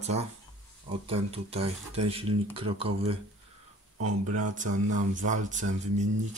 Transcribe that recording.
O ten tutaj, ten silnik krokowy obraca nam walcem, wymiennikiem.